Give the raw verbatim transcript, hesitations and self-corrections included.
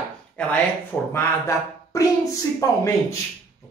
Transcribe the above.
Ela é formada principalmente no